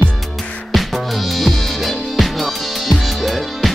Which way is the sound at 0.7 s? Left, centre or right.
Centre.